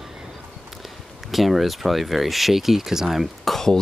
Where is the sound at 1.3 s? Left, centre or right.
Centre.